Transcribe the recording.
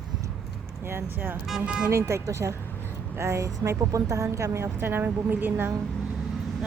Yan siya. Ay, hinintay ko siya. Guys, may pupuntahan kami after namin bumili ng